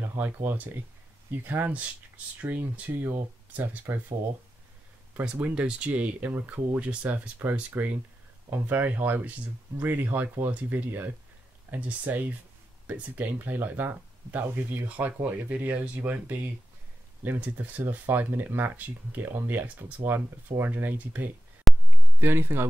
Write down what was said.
High quality. You can stream to your Surface Pro 4, press Windows G and record your Surface Pro screen on very high, which is a really high quality video, and just save bits of gameplay like that. That will give you high quality videos. You won't be limited to the 5-minute max you can get on the Xbox One at 480p. The only thing I